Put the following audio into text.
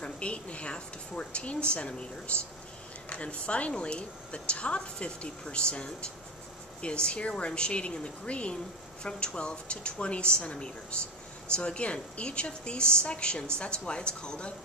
From 8.5 to 14 centimeters. And finally, the top 50% is here where I'm shading in the green, from 12 to 20 centimeters. So again, each of these sections, that's why it's called a